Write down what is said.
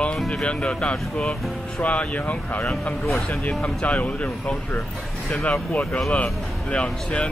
帮这边的大车刷银行卡，让他们给我现金，他们加油的这种方式，现在获得了2000。